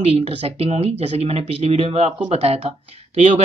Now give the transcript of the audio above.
Intersecting होंगी, जैसे कि मैंने पिछली वीडियो में आपको बताया था। तो ये होगा।